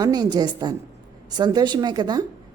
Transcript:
నేను చేస్తాను. సంతోషమే కదా?